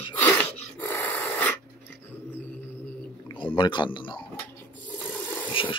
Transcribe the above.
ほんまに噛んだな。よしよし。